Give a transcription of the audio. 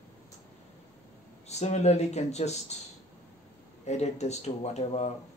Similarly, you can just edit this to whatever.